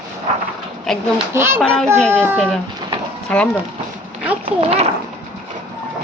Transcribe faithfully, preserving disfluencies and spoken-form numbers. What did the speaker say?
একদম খুব পাড়া উঠে গেছে গা। সালাম দাও। আচ্ছা।